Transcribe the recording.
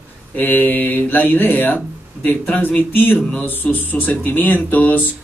La idea de transmitirnos sus sentimientos.